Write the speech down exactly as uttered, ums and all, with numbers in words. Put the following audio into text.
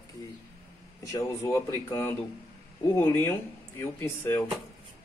Que já usou aplicando o rolinho e o pincel.